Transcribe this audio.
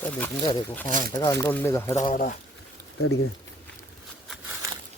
ഇതിന്റെ ആ എന്റെ കാലിന്റെ ഉള്ളിൽ ഇതാ എടാ എടാ അടിക്കുന്നത്.